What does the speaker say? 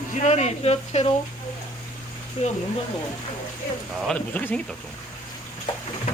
지단이 뼈 채로 뼈 없는 걸로. 아, 근데 무섭게 생겼다 좀.